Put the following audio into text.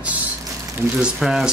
And just pass.